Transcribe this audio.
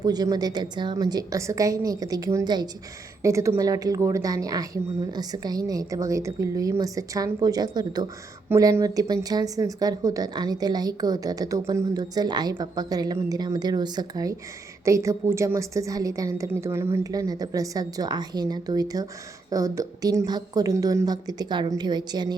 पूजेमध्ये त्याचा म्हणजे असं काही नाही का ते घेऊन जायचे, नाही तर तुम्हाला वाटेल गोड दाणे आहे म्हणून, असं काही नाही. तर बघा इथं पिल्लूही मस्त छान पूजा करतो, मुलांवरती पण छान संस्कार होतात आणि त्यालाही कळतं. आता तो पण म्हणतो चल आई बाप्पा करायला मंदिरामध्ये रोज सकाळी. तर इथं पूजा मस्त झाली. त्यानंतर मी तुम्हाला म्हटलं ना, तर प्रसाद जो आहे ना तो इथं 3 भाग करून 2 भाग तिथे काढून ठेवायचे आणि.